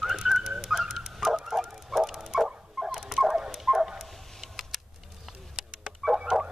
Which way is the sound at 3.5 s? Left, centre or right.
Centre.